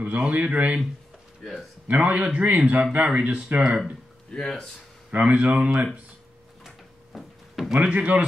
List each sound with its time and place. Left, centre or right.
0.0 s speech: right
1.4 s speech: centre
1.9 s speech: right; by 3.9 s centre
4.4 s speech: centre
5.1 s speech: right
7.2 s a sound: centre
7.8 s speech: right